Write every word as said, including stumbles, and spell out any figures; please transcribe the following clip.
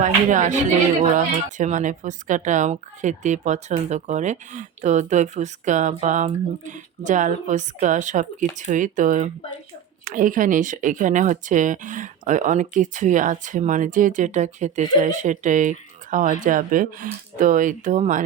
বাহিরে আসলে ওরা হচ্ছে মানে ফুচকাটা খেতে পছন্দ করে। তো দই ফুচকা বা ঝাল ফুচকা সব কিছুই। তো এখানে এখানে হচ্ছে অনেক কিছুই আছে, মানে যে যেটা খেতে চায় সেটাই খাওয়া যাবে। তো এই তো মানে।